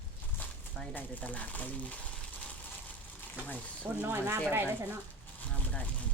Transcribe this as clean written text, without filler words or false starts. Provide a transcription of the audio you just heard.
ไปได้แต่ตลาดกะลี บ่ให้ คนน้อยมาบ่ได้แล้วซะเนาะ มาบ่ได้